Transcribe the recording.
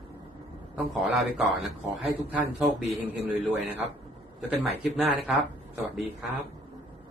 ต้องขอลาไปก่อนนะขอให้ทุกท่านโชคดีเฮงๆรวยๆนะครับเจอกันใหม่คลิปหน้านะครับ สวัสดีครับ